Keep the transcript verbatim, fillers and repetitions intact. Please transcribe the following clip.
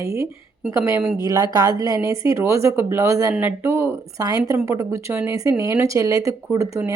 ఇంకా మేము ఇలా కాదులే అనేసి రోజు ఒక బ్లౌజ్ అన్నట్టు సాయంత్రం పూట కూర్చొనేసి నేను చెల్లైతే కుడుతూనే.